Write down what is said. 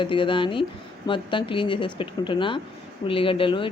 కదా అని మొత్తం క్లీన్ చేసేసి పెట్టుకుంటున్నా. ఉల్లిగడ్డలు.